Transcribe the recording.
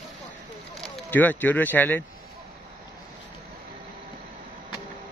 Chưa đưa xe lên.